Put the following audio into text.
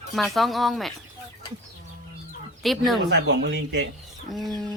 มาซองอ่องแม่ ติ๊บหนึ่ง ใส่บ่วงมือลิงเจ๊ อื